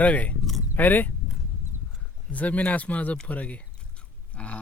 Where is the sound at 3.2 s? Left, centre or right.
Left.